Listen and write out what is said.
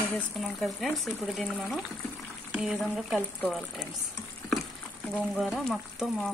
వేసేసుకున్నాం కదా ఫ్రెండ్స్. ఇప్పుడు దీన్ని మనం ఈ విధంగా కలుపుకోవాలి ఫ్రెండ్స్. గోంగూర మొత్తం.